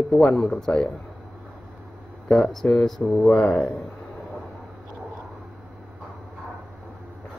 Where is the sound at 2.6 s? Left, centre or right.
Left.